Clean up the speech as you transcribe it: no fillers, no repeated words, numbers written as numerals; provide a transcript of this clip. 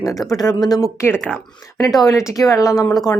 അപ്പോൾ ഡ്രമ്മിൽ നിന്ന് മുക്കിയെടുക്കണം. പിന്നെ ടോയ്ലറ്റിക്ക് വെള്ളം നമ്മൾ.